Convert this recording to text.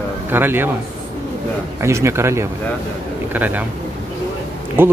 Королевам. Да. Они же у меня королевы. Да. И королям.